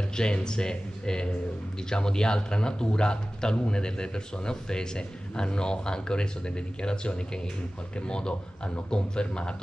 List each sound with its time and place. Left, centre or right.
0.1 s a man's voice: left